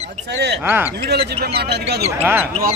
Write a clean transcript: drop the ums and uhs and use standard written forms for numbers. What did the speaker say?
సరే, వీడియోలో చెప్పే మాట అది కాదు. నువ్వు.